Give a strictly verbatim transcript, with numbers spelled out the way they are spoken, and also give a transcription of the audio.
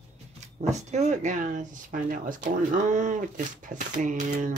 Let's do it, guys. Let's find out what's going on with this person.